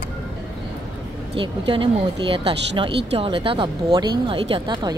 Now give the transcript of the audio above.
Ces kuv coj nej mus tias tam sim no ib co lawv tab tom boarding los ib co tab tom.